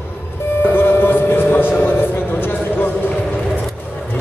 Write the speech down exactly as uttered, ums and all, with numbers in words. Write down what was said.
Город Новосибирск, ваши аплодисменты участнику.